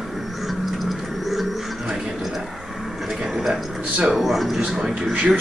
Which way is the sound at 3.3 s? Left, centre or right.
Centre.